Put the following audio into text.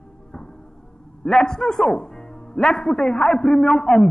Let's do so. Let's put a high premium on